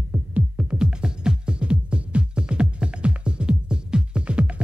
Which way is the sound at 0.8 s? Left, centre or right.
Centre.